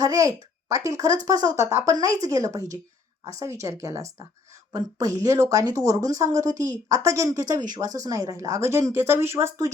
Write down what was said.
खरे आहेत, पाटील खरंच फसवतात, आपण नाहीच गेलं पाहिजे, असा विचार केला असता. पण पहिले लोकांनी तू ओरडून सांगत होती, आता जनतेचा विश्वासच नाही राहिला. अगं, जनतेचा विश्वास तुझ्या.